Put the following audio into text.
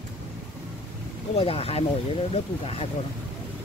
Có bao giờ hai mồi nó đớp cả hai con không?